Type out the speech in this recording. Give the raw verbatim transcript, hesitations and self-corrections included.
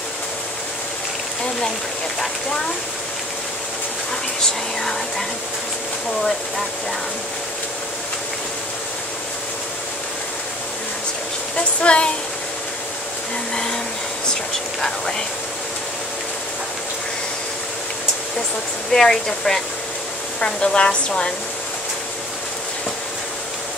And then bring it back down. So let me show you how I kind of just pull it back down. And stretch it this way, and then stretch it that way. This looks very different from the last one.